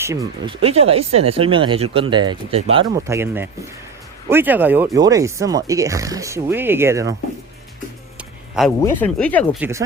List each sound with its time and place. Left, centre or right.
0.0 s speech: centre
8.5 s speech: centre